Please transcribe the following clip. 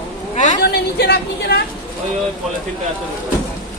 ওই জন্য নিচে রাখ, নিচে রাখ। ওই পলিথিনটা আছে।